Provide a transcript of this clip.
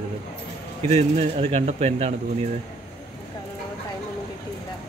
ഇത് ഇന്ന് അത് കണ്ടപ്പോൾ എന്താണ് തോന്നിയത്? ടൈമൊന്നും കിട്ടിയില്ല.